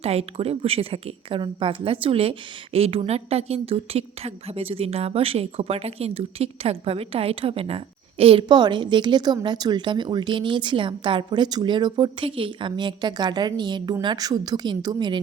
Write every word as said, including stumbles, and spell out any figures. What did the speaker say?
Tight করে বসে থাকে, কারণ পাতলা চুলে এই ডোনাটটা কিন্তু ঠিকঠাকভাবে যদি না বসে খোপাটা কিন্তু ঠিকঠাকভাবে টাইট হবে না। এরপরে দেখলে তোমরা চুলটা আমি উল্টিয়ে নিয়েছিলাম, তারপরে চুলের ওপর থেকেই আমি একটা গার্ডার নিয়ে ডোনাট শুদ্ধ কিন্তু মেরে।